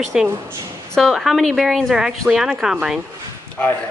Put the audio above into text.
Interesting. So how many bearings are actually on a combine? I have.